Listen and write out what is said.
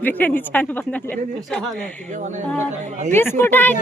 बिर्याणी छान बनवले. पीस कुठं आहे?